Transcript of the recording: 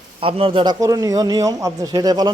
আপনার যেটা করণীয় নিয়ম আপনি সেটাই পালন।